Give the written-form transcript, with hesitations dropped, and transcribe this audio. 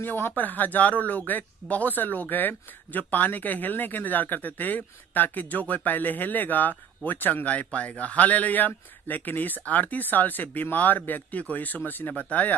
वहां पर हजारों लोग गए, बहुत से लोग गए जो पानी के हिलने के इंतजार करते थे ताकि जो कोई पहले हिलेगा वो चंगाई पाएगा। हालेलुया। लेकिन इस 38 साल से बीमार व्यक्ति को यीशु मसीह ने बताया।